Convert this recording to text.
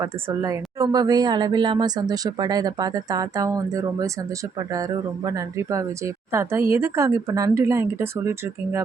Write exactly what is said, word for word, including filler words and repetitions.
பார்த்து சொல்ல ரொம்பவே அளவில்லாமல் சந்தோஷப்பட இதை பார்த்த தாத்தாவும் வந்து ரொம்பவே சந்தோஷப்படுறாரு. ரொம்ப நன்றிப்பா விஜய். தாத்தா, எதுக்காக இப்போ நன்றிலாம் என்கிட்ட சொல்லிட்டு இருக்கீங்க?